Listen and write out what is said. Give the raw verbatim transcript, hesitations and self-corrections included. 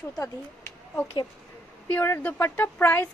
সুতা দিয়ে। ওকে, পিওরের দোপাট্টা, প্রাইস।